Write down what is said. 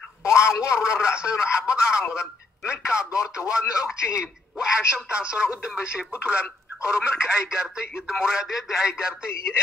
Oo aan woor la raacsayn oo xabad aanan wadan ninkaa doorta. Waadna og tihiin waxaa 5-tan sano u dambeysay Puntland horumarka ay gaartay iyo dimuqraadiyadda ay gaartay iyo.